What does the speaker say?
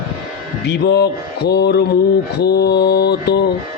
বিবক্ষর মুখত।